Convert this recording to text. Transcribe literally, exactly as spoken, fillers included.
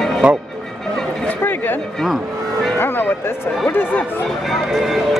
Oh. It's pretty good. Mm. I don't know what this is. What is this?